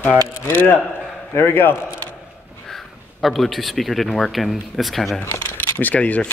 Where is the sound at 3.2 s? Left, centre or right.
Centre.